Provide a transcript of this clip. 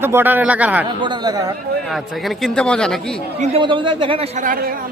তো বর্ডার এলাকার হাট। বর্ডার এলাকার হাট। আচ্ছা, এখানে কিনতে মজা নাকি? কিনতে মতো দেখেন না, 8.5।